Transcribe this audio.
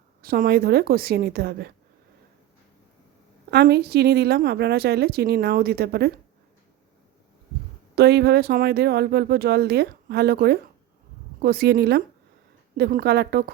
সময় ধরে কষিয়ে নিতে হবে। আমি চিনি দিলাম, আপনারা চাইলে চিনি নাও দিতে পারেন। তো এইভাবে সময় দিয়ে অল্প অল্প জল দিয়ে ভালো করে কষিয়ে নিলাম। দেখুন কালারটাও।